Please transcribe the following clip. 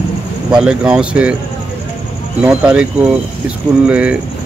वाले गांव से 9 तारीख को स्कूल।